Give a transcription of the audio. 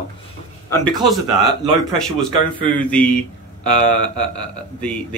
And because of that, low pressure was going through the